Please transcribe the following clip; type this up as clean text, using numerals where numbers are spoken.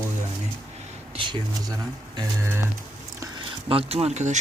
Yani dişiye nazaran. Baktım arkadaşlar.